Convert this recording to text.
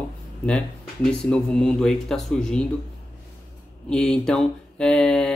né? Nesse novo mundo aí que está surgindo. E então,